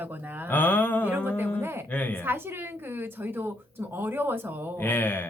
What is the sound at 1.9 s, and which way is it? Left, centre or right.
Speech, left.